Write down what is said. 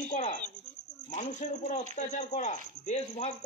করা, মানুষের উপরে অত্যাচার করা, দেশ ভাগ।